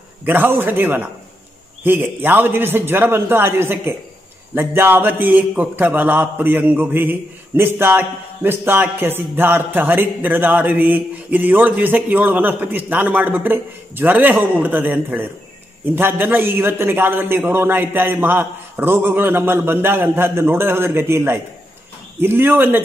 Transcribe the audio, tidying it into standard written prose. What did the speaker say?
ಗ್ರಹೌಷಧಿ ವನ. ಹೀಗೆ ಯಾವ ದಿವಸ ಜ್ವರ ಬಂತೋ ಆ ದಿವಸಕ್ಕೆ ಲಜ್ಜಾವತಿ ಕುಷ್ಠಬಲ ಪ್ರಿಯಂಗುಭಿ ಮಿಸ್ತಾಖ್ಯ ಸಿದ್ಧಾರ್ಥ ಹರಿದ್ರದಾರುವಿ, ಇದು 7 ದಿವಸಕ್ಕೆ 7 ವನಸ್ಪತಿ ಸ್ನಾನ ಮಾಡಿಬಿಟ್ರೆ ಜ್ವರವೇ ಹೋಗ್ಬಿಡ್ತದೆ ಅಂತ ಹೇಳಿದರು. ಇಂಥದ್ದೆಲ್ಲ ಈಗ ಇವತ್ತಿನ ಕಾಲದಲ್ಲಿ ಕೊರೋನಾ ಇತ್ಯಾದಿ ಮಹಾ ರೋಗಗಳು ನಮ್ಮಲ್ಲಿ ಬಂದಾಗ ಅಂತಹದ್ದು ನೋಡದೆ ಹೋದ್ರೆ ಗತಿ ಇಲ್ಲ ಆಯಿತು. ಇಲ್ಲಿಯೂ ಒಂದು.